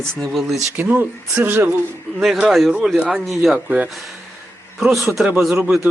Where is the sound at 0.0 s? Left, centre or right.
Centre.